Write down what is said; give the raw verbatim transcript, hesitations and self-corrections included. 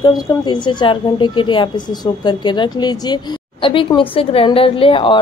कम से कम तीन से चार घंटे के लिए आप इसे सोक करके रख लीजिए। अब एक मिक्सर ग्राइंडर ले और।